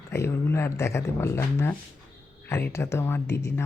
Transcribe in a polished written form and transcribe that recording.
তাই ওগুলো আর দেখাতে পারলাম না। আর এটা তো আমার দিদি না।